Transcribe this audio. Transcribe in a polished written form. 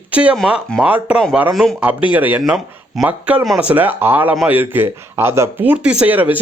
நிச்சயமாக மாற்றம் வரணும் அப்படிங்கிற எண்ணம் மக்கள் மனசில் ஆழமாக இருக்குது. அதை பூர்த்தி செய்கிற.